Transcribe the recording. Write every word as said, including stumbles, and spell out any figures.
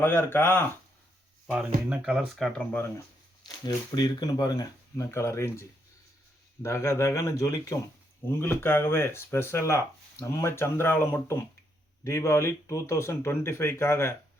அழகா இருக்கா பாருங்க. என்ன கலர்ஸ் காட்டுறேன் பாருங்க, எப்படி இருக்குன்னு பாருங்க. என்ன கலர் ரேஞ்சு, தக தகன்னு ஜொலிக்கும். உங்களுக்காகவே ஸ்பெஷலாக நம்ம சந்திராவில் மட்டும் தீபாவளி two thousand twenty ஃபைவ்க்காக.